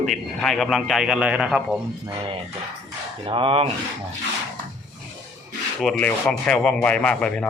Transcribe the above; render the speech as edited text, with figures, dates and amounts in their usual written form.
ติดให้กำลังใจกันเลยนะครับ ผมนี่ พี่น้อง รวดเร็วคล่องแคล่วว่องไวมากเลยพี่น้อง